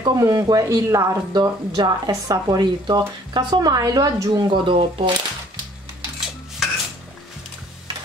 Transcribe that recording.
Comunque il lardo già è saporito, casomai lo aggiungo dopo.